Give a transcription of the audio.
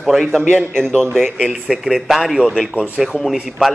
Por ahí también, en donde el secretario del Consejo Municipal